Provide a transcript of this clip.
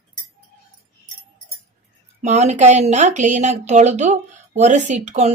ಮಾವಿನಕಾಯಿಯನ್ನು ಕ್ಲೀನಾಗಿ ತೊಳೆದು ಒರೆಸಿಟ್ಕೊಂಡು.